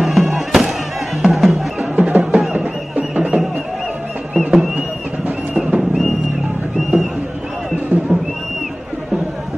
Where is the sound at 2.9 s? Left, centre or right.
Right.